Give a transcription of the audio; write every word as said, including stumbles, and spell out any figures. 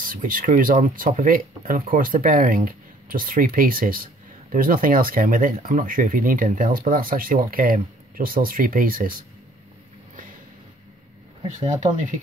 which screws on top of it, and of course the bearing, just three pieces. There was nothing else came with it. I'm not sure if you need anything else, but that's actually what came, just those three pieces. Actually, I don't know if you